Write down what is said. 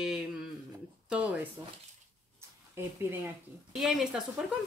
Todo eso piden aquí. Y Amy está súper contenta.